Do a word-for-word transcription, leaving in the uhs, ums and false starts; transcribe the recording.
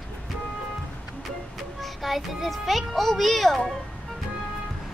Guys, this is fake or real?